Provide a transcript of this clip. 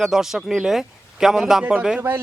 দর্শক নিলে কেমন দাম পড়বে?